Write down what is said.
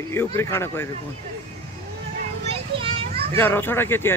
ଏ ଉପରେ କାଣା କହିବେ କୁହନ୍ତୁ? ଏଟା ରଥଟା କିଏ ତିଆରି?